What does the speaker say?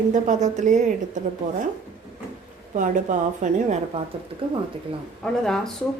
இந்த பதத்துலேயே எடுத்துகிட்டு போகிறேன். இப்போ அடுப்பை ஆஃப் பண்ணி வேறு பாத்திரத்துக்கு மாற்றிக்கலாம். அவ்வளோதான்.